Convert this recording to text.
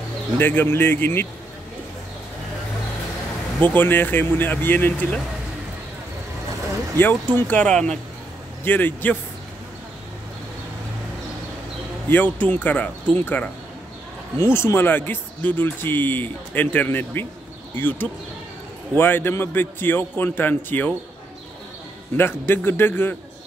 Ndegam léegi nit bu ko neexee mu ne ab yenenti la. Yow Tunkara nag, jërëjëf. Yow Tunkara, muusuma laa gis lu dul ci internet bi, YouTube, waaye dama bëgg ci yow, kontaan ci yow, ndax dëgg-dëgg.